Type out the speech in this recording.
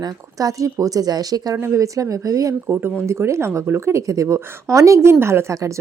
না, খুব তাড়াতাড়ি পচে যায়। সে কারণে ভেবেছিলাম এভাবেই আমি কৌটোবন্দি করে লঙ্কাগুলোকে রেখে দেবো অনেক দিন ভালো থাকার জন্য।